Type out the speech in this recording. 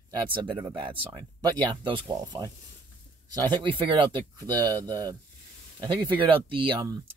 That's a bit of a bad sign. But yeah, those qualify. So I think we figured out the